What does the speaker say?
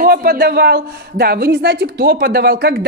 Подавал. Да, вы не знаете, кто подавал, когда.